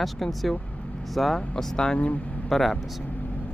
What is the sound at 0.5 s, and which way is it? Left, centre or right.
Vehicle, left.